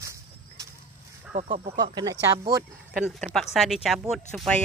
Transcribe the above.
Pokok-pokok kena cabut, terpaksa dicabut supaya.